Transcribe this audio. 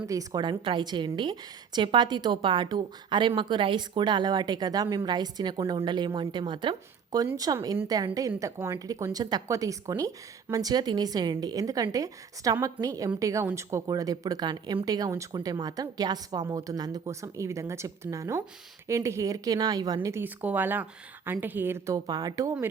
తీసుకోవడానికి ట్రై చేయండి. చపాతీతో పాటు అరే మాకు రైస్ కూడా అలవాటే కదా, మేము రైస్ తినకుండా ఉండలేము అంటే మాత్రం కొంచెం ఇంత అంటే ఇంత క్వాంటిటీ కొంచెం తక్కువ తీసుకొని మంచిగా తినేసేయండి. ఎందుకంటే స్టమక్ని ఎంటీగా ఉంచుకోకూడదు ఎప్పుడు కానీ. ఎంటీగా ఉంచుకుంటే మాత్రం గ్యాస్ ఫామ్ అవుతుంది. అందుకోసం ఈ విధంగా చెప్తున్నాను. ఏంటి హెయిర్కైనా ఇవన్నీ తీసుకోవాలా అంటే హెయిర్తో పాటు మీరు.